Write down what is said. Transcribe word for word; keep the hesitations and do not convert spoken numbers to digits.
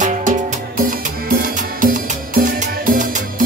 (no speech)